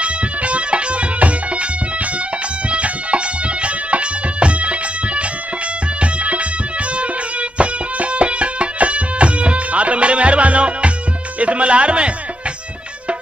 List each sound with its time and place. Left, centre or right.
0.0 s music: right
2.7 s music: right
7.5 s music: right